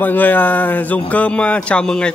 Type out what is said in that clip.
Mọi người dùng cơm chào mừng ngày.